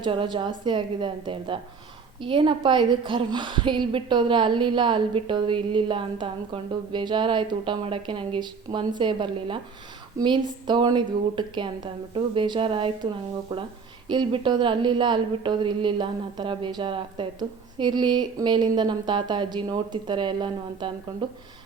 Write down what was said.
ಜ್ವರ ಜಾಸ್ತಿ ಆಗಿದೆ ಅಂತ ಹೇಳ್ದ. ಏನಪ್ಪ ಇದು ಕರ್ಮ, ಇಲ್ಲಿ ಬಿಟ್ಟೋದ್ರೆ ಅಲ್ಲಿಲ್ಲ, ಅಲ್ಲಿ ಬಿಟ್ಟೋದ್ರೆ ಇಲ್ಲಿಲ್ಲ ಅಂತ ಅಂದ್ಕೊಂಡು ಬೇಜಾರಾಯಿತು. ಊಟ ಮಾಡೋಕ್ಕೆ ನನಗೆ ಇಷ್ಟು ಮನಸ್ಸೇ ಬರಲಿಲ್ಲ. ಮೀಲ್ಸ್ ತೊಗೊಂಡಿದ್ವಿ ಊಟಕ್ಕೆ ಅಂತ ಅಂದ್ಬಿಟ್ಟು ಬೇಜಾರಾಯಿತು ನನಗೂ ಕೂಡ. ಇಲ್ಲಿ ಬಿಟ್ಟೋದ್ರೆ ಅಲ್ಲಿಲ್ಲ, ಅಲ್ಲಿ ಬಿಟ್ಟೋದ್ರೆ ಇಲ್ಲಿಲ್ಲ ಅನ್ನೋ ಥರ ಬೇಜಾರಾಗ್ತಾಯಿತ್ತು. ಇರಲಿ, ಮೇಲಿಂದ ನಮ್ಮ ತಾತ ಅಜ್ಜಿ ನೋಡ್ತಿರ್ತಾರೆ ಎಲ್ಲನೂ ಅಂತ ಅಂದ್ಕೊಂಡು.